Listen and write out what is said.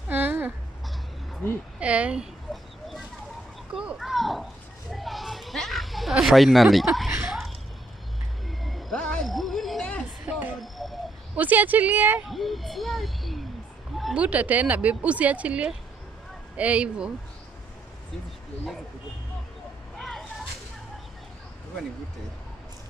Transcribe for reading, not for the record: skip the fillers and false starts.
Ah. Eh. Go. Finally. Usiachilie. Vuta tena babe, usiachilie. Eh, hivyo. Sasa nivute.